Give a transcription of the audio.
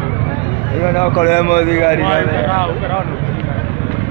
Hiyo no korwo mũthigari.